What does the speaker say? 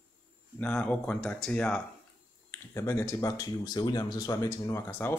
Na wo contact yɛ a, yɛbɛ get back to you. Sɛ wonya me nso so a, mɛtumi ne wakasa.